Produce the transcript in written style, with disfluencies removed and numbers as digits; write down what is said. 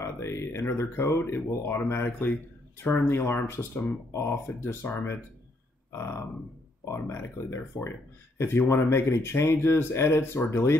They enter their code, it will automatically turn the alarm system off and disarm it automatically there for you. If you want to make any changes, edits, or delete